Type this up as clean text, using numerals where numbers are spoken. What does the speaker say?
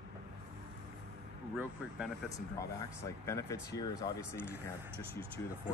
Real quick benefits and drawbacks. Like benefits here is obviously you can just use 2 of the 4